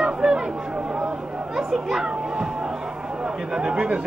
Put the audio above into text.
Και την αντεπίθεση.